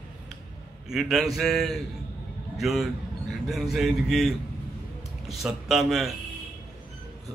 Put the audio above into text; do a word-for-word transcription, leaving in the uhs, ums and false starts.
इस ढंग से जो जिस ढंग से इनकी सत्ता में।